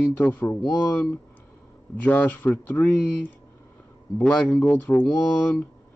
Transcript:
Quinto for 1. Josh for 3. Black and gold for 1.